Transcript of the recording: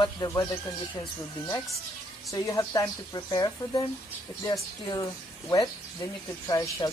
What the weather conditions will be next, so you have time to prepare for them. If they are still wet, then you could try.